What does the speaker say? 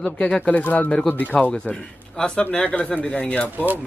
मतलब क्या क्या कलेक्शन आज मेरे को दिखाओगे सर? आज सब नया कलेक्शन दिखाएंगे आपको।